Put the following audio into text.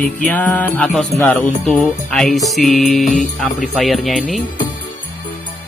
Demikian, atau sebentar, untuk IC amplifiernya ini.